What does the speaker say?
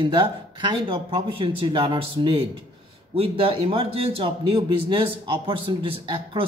In the kind of proficiency learners need. With the emergence of new business opportunities across